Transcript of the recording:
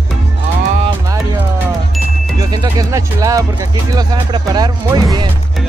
Ah, Mario. Yo siento que es una chulada porque aquí sí lo saben preparar muy bien.